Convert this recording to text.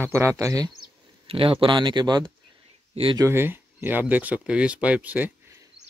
यहाँ पर आता है। यहाँ पर आने के बाद ये जो है ये आप देख सकते हो, इस पाइप से।